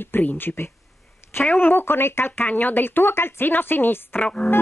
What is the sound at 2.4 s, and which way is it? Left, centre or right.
Speech, left.